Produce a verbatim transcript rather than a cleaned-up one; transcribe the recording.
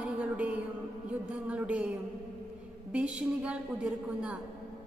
യുദ്ധങ്ങളുടെയും ഭീഷണികൾ ഉതിർക്കുന്ന.